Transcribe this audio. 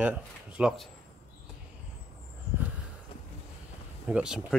Yeah, it's locked. We've got some pretty